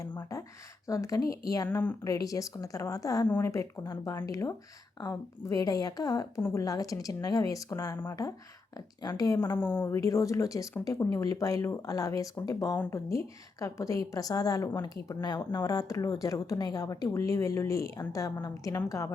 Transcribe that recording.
అనమాట. సో అందుకని ఈ అన్నం రెడీ చేసుకున్న తర్వాత నూనె పెట్టుకున్నాను బాండిలో. వేడయ్యాక పునుగుల్లాగా చిన్న చిన్నగా వేసుకున్నాను అనమాట. అంటే మనము విడి రోజుల్లో చేసుకుంటే కొన్ని ఉల్లిపాయలు అలా వేసుకుంటే బాగుంటుంది. కాకపోతే ఈ ప్రసాదాలు మనకి ఇప్పుడు నవరాత్రులు జరుగుతున్నాయి కాబట్టి ఉల్లి వెల్లుల్లి అంతా మనం తినం కాబట్టి.